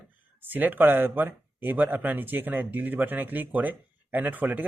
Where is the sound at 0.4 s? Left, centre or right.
Right.